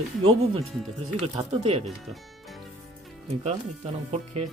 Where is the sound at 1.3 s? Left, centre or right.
Right.